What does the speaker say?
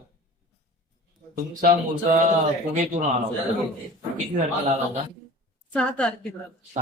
तुमचा मुलगा कुवेतून आला होता, किती तारखेला आला होता? 6 तारखेला.